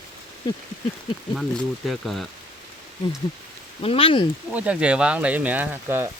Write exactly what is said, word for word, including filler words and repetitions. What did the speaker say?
มันอยู่แต่ก็ มันมัน โอ้จักใจวางไหนแหมก็